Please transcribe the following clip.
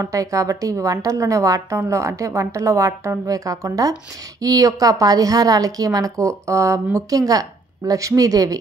ఉంటాయి కాబట్టి ఇవి వంటల్లోనే వాడటంలో అంటే వంటల్లో వాడటమే కాకుండా ఈ యొక్క పరిహారాలకి మనకు ముఖ్యంగా లక్ష్మీదేవి.